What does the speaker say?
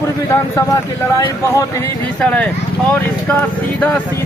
विधानसभा की लड़ाई बहुत ही भीषण है और इसका सीधा सीधा।